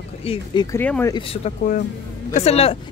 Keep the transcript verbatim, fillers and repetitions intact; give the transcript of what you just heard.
И, и кремы, и все такое. Kasala.